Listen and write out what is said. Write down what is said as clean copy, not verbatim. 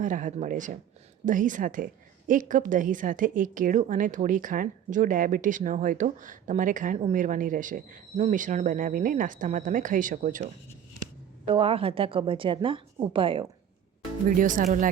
રાહત મળે છે. દહીં સાથે, 1 કપ દહીં સાથે એક કેળું અને થોડી ખાંડ, જો ડાયાબિટીસ ન હોય તો તમારે ખાંડ ઉમેરવાની રહેશે, નું મિશ્રણ બનાવીને નાસ્તામાં તમે ખાઈ શકો છો. તો આ હતા કબજિયાતના ઉપાયો. વિડીયો સારો લાગે.